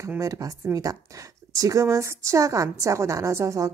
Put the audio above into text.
경매를 받습니다. 지금은 수치하고 암치하고 나눠져서.